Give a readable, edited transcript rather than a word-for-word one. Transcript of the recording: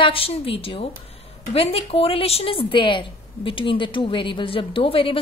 Introduction video, when the correlation is there between the two variables, जब दो variables